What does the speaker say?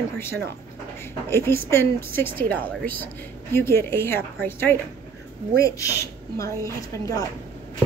10% off. If you spend $60, you get a half-priced item, which my husband got.